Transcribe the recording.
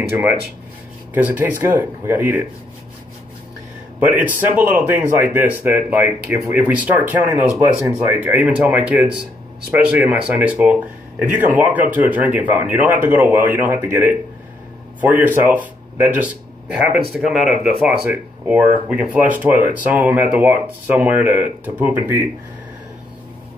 Too much because it tastes good. We got to eat it. But it's simple little things like this that, like, if we start counting those blessings, like I even tell my kids, especially in my Sunday school, if you can walk up to a drinking fountain, you don't have to go to a well, you don't have to get it for yourself. That just happens to come out of the faucet, or we can flush toilets. Some of them have to walk somewhere to poop and pee.